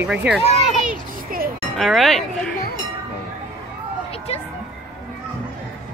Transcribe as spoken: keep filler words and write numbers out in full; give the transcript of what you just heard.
Right here. All right. I just.